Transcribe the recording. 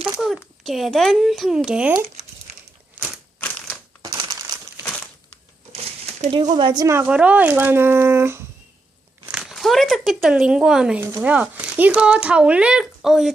바꾸게 된 한 개. 그리고 마지막으로 이거는 허리뜯기던 링고화면이고요. 이거 다 올릴,